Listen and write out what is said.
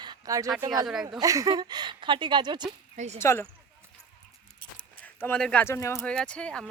গাজরটা গাজর একদম। খাঁটি গাজর। চলো, তো আমাদের গাজর নেওয়া হয়ে গেছে। আমরা।